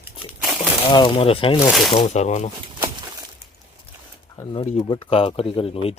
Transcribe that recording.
આ અમારે સાઈનો છે ઘઉં સારવાનો. આ નળિયું બટકા કરી કરીને વહી.